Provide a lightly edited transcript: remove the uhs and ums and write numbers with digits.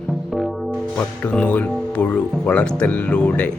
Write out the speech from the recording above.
പട്ടുനൂൽ പുഴു വളർത്തലിലൂടെ.